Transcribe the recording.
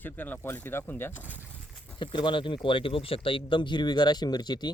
शेतकऱ्यांना क्वालिटी दाखवून द्या. शेतकरी बांधवांनो, तुम्ही क्वालिटी बघू शकता, एकदम हिरवीगार अशी मिरची ती.